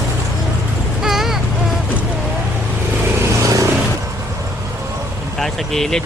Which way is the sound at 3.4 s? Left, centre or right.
Right.